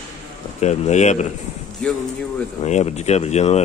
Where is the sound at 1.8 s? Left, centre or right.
Centre.